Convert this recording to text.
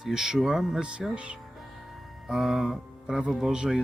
Jeszua, Mesjasz, a prawo Boże jest